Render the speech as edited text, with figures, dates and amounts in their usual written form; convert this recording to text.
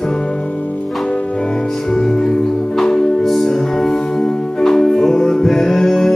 Song, the sun for better.